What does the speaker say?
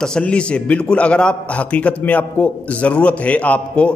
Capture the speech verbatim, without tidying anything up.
तसल्ली से बिल्कुल, अगर आप हकीकत में आपको ज़रूरत है, आपको।